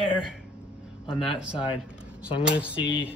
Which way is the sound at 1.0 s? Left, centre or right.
Centre.